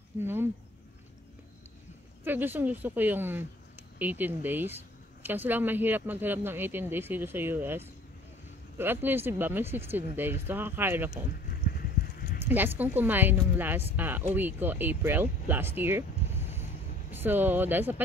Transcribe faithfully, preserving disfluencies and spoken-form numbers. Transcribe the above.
No. Pero gustong gusto ko yung eighteen days. Kasi lang mahirap maghanap ng eighteen days dito sa U S. Pero at least, diba, may sixteen days. Nakakain ako. Last kong kumain nung last uh, uwi ko, April, last year. So, dahil sa